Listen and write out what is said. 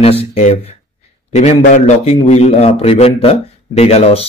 F. Remember, locking will prevent the data loss.